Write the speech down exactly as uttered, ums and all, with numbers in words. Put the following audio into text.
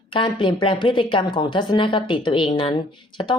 การเปลี่ยนแปลงพฤติกรรมของทัศนคติตัวเองนั้น จะต้อง